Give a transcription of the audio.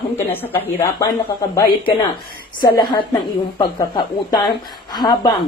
Ka na sa kahirapan, nakakabayad ka na sa lahat ng iyong pagkakautang habang